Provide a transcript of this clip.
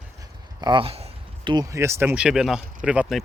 A tu jestem u siebie na prywatnej